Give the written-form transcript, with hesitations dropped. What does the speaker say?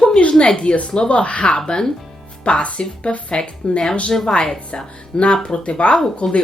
Допоміжне дієслово haben в Passiv Perfekt не вживається. На противагу, коли